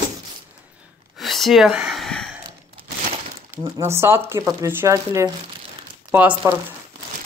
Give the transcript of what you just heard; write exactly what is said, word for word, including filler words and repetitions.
Все насадки, подключатели, паспорт.